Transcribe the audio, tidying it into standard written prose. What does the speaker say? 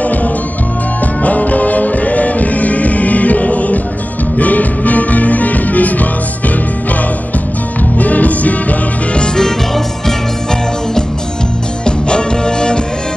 Amore mio, e gemütliches Maskenball, Musikanten. Amore.